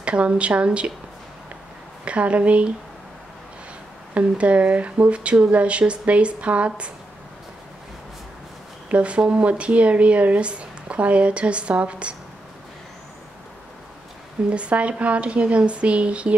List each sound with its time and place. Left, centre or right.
0.0 s speech: right
2.0 s speech: right
4.1 s speech: right
8.9 s speech: right
14.5 s speech: right